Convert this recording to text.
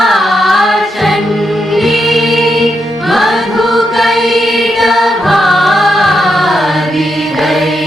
Chandi.